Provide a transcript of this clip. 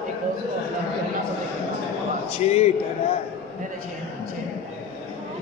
6 heater है। नहीं, 6।